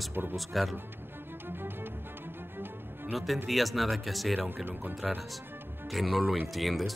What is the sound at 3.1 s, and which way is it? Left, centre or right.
Speech, centre.